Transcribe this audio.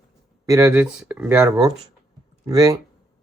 Bir adet BR board ve